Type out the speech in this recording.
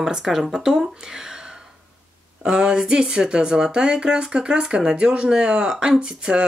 Расскажем потом. Здесь это золотая краска, краска надежная,